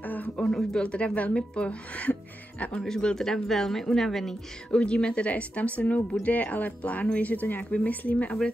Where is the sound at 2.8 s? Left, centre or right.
Centre.